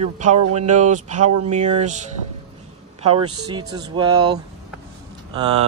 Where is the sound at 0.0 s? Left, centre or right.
Centre.